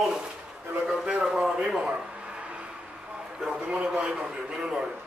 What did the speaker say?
En la cartera para mi mamá. Que lo tengo anotado ahí también, mírenlo ahí.